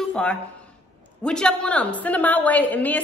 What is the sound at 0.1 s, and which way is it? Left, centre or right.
A woman's voice, centre.